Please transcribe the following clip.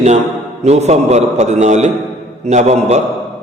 November 14, November.